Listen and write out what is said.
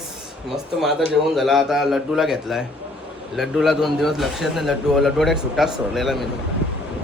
मस्त माझा जेवण झाला. आता लड्डूला घेतलाय. लड्डूला 2 दिवस लक्षात नाही. लड्डू एक सुट्टाच सोडलेला मी.